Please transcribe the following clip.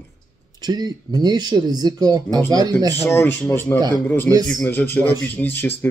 Czyli mniejsze ryzyko awarii Można tym mechanicznej. Trząść, można Tak, tym różne dziwne rzeczy robić, nic się z tym